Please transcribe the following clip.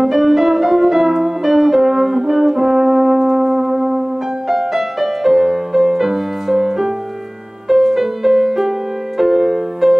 (no speech)